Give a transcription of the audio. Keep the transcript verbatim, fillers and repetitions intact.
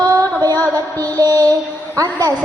உபயோகத்திலே அந்த.